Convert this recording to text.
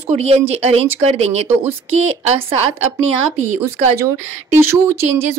उसको रीअरेंज कर देंगे तो उसके साथ अपने आप ही उसका जो टिश्यू चेंजेस।